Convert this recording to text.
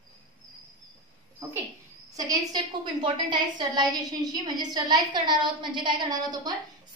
Okay, second step खूप important आहे स्टरलायझेशनची. म्हणजे स्टरलाइज करणार आहोत म्हणजे काय करणार आहोत आपण?